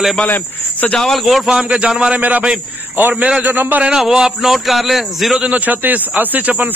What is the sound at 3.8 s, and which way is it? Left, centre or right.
A man's voice, centre.